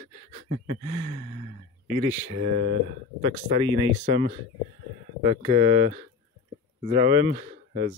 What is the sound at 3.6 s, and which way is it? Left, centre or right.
Speech, centre.